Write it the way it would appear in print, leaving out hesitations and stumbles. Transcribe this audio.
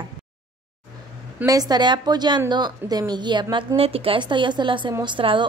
Me estaré apoyando de mi guía magnética. Esta ya se las he mostrado.